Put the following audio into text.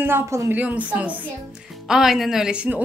Ne yapalım biliyor musunuz? Aynen öyle. Şimdi.